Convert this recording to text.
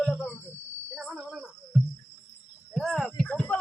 என்ன வேணாம், வேணாம். பொம்பளை.